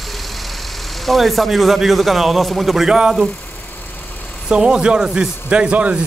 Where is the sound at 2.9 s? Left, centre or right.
Centre.